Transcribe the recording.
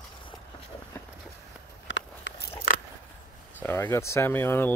So I got Sammy on a